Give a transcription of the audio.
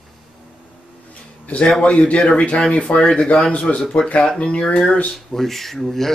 Is that what you did every time you fired the guns, was to put cotton in your ears? We sure, yeah.